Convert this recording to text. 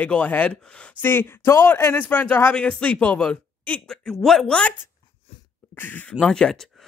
Go ahead. See, Toad and his friends are having a sleepover. What? What? Not yet.